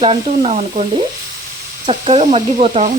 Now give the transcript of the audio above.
ఇట్లా అంటూ ఉన్నాం అనుకోండి, చక్కగా మగ్గిపోతూ.